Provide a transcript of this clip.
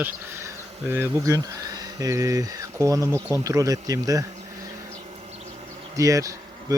Bugün kovanımı kontrol ettiğimde diğer